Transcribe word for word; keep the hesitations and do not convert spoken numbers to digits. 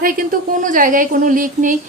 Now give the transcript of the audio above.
কিন্তু কোনো জায়গায় কোনো লিক নেই।